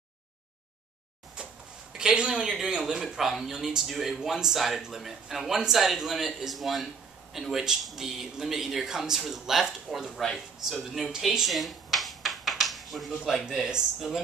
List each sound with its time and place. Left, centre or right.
2.0 s a man's voice: centre
2.8 s a man's voice: centre